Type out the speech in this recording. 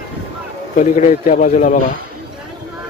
पलीकडे त्या बाजूला बघा.